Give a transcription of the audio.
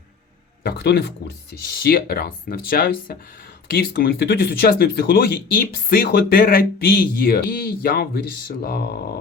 Так, хто не в курсі, ще раз навчаюся в Київському інституті сучасної психології і психотерапії. І я вирішила.